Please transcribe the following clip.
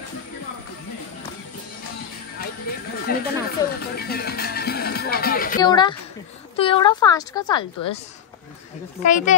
मी तर नाचतो. तू एवढा फास्ट का चालतोयस? काही ते.